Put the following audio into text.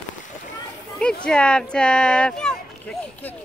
Good job, Jeff. Kick, kick, kick.